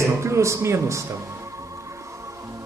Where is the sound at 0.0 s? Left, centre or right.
Right.